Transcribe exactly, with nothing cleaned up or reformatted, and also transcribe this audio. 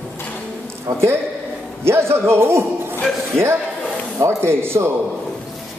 Okay? Yes or no? Yes. Yeah? Okay, so.